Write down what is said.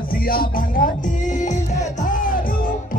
सिया भांगा पीले दारू।